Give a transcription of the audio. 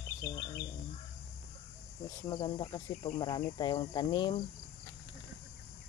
So, ayan. Mas maganda kasi pag marami tayong tanim.